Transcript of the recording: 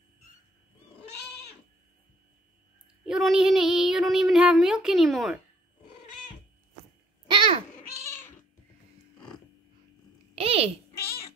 You don't even have milk anymore. Hey.